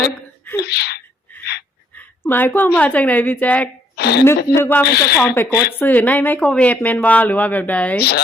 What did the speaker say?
หมายความว่าจังไดพี่แจ็คนึกว่ามันจะของไปกดซื้อในไมโครเวฟแม่นบ่หรือว่าแบบใด ใช